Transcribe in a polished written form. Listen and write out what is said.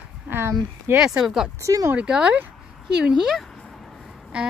Yeah, so we've got two more to go, here and here.